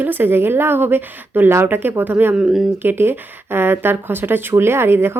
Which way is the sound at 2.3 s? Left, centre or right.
Centre.